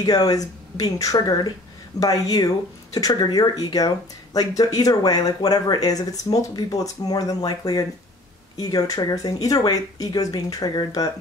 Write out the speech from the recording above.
Ego is being triggered by you to trigger your ego. Like either way, like whatever it is, if it's multiple people, it's more than likely an ego trigger thing. Either way, ego is being triggered, but.